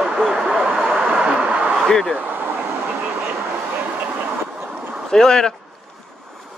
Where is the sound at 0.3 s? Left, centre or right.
Centre.